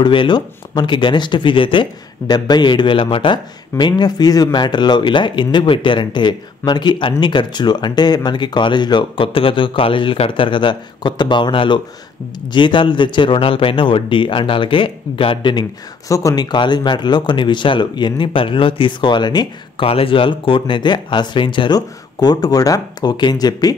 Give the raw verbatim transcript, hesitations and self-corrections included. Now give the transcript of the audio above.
వేలు, మనకి గరిష్ట ఫీజు అయితే డెబ్బై ఏడు వేలు అన్నమాట. మెయిన్గా ఫీజు మ్యాటర్లో ఇలా ఎందుకు పెట్టారంటే మనకి అన్ని ఖర్చులు అంటే మనకి కాలేజీలో కొత్త కొత్త కాలేజీలు కడతారు కదా, కొత్త భవనాలు, జీతాలు తెచ్చే రుణాలపైన వడ్డీ అండ్ అలాగే గార్డెనింగ్. సో కొన్ని కాలేజ్ మ్యాటర్లో కొన్ని విషయాలు ఎన్ని పరిగణలో తీసుకోవాలని కాలేజీ వాళ్ళు కోర్టునైతే ఆశ్రయించారు. కోర్టు కూడా ఓకే అని చెప్పి.